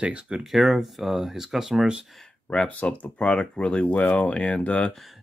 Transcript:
Takes good care of his customers, wraps up the product really well, and